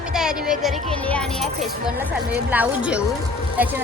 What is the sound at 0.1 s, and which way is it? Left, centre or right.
A woman's voice, centre.